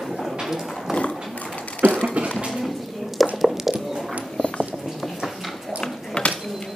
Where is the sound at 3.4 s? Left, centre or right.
Centre.